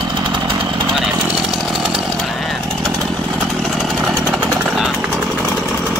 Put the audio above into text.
Quá đẹp, quá đã. Đó.